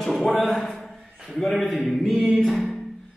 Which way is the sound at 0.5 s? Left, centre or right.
Centre.